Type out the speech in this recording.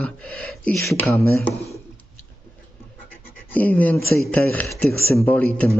I szukamy. Im więcej tych symboli, tym